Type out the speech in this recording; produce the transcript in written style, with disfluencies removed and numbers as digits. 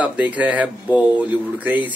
आप देख रहे हैं बॉलीवुड क्रेज।